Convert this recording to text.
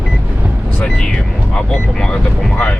Задіюємо або допомагаємо.